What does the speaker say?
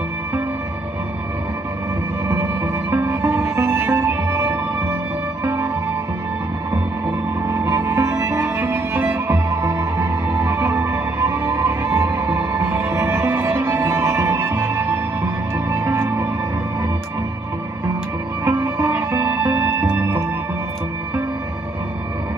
(no speech)